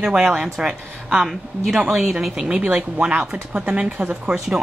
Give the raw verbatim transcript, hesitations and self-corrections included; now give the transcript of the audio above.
Either way, I'll answer it. Um, you don't really need anything. Maybe like one outfit to put them in, because of course you don't